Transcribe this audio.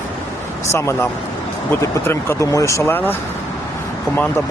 Саме нам. Буде підтримка, думаю, шалена. Команда.